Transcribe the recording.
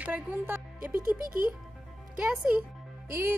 Pregunta de Piki Piki. ¿Qué así? Y.